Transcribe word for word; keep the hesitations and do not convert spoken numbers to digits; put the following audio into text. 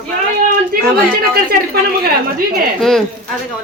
ಒಂದ್ ತಿಂಗಳು ಮುಂಚೆನೆ ಕಳ್ಸ್ಯಾರಪ್ಪ ನಮಗ ಮದ್ವಿಗೆ. ಹ್ಞೂ.